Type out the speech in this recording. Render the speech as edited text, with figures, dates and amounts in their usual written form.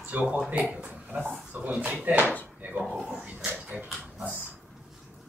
情報提供というのかな、そこについてご報告いただきたいと思います。